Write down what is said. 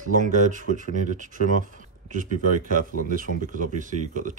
Long edge, which we needed to trim off. Just be very careful on this one because obviously you've got the